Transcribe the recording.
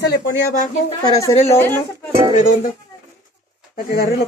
Se le pone abajo para hacer el horno redondo, para que agarre lo.